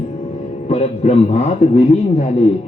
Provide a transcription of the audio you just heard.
परब्रह्मात विलीन झाले.